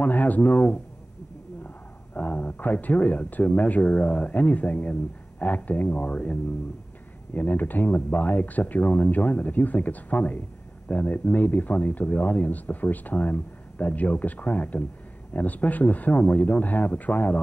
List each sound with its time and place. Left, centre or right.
0.0 s speech: left
2.1 s speech: left
7.3 s speech: left